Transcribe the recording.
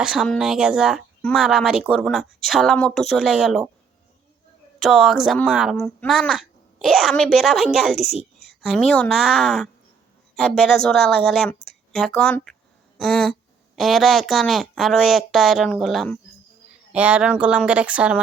সামনে গেজা মারামারি করবো না, শালা মোটু চলে গেল। চক যা মারমু। না না, এ আমি বেড়া ভাঙ্গে হালতেছি, আমিও না। হ্যাঁ, বেড়া জোড়া লাগালাম। এখন এরা এখানে আর ওই একটা আয়রন গোলাম, এই আয়রন গোলামকে এক সার।